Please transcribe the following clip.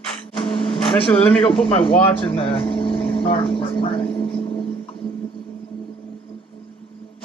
Actually, let me go put my watch in the car.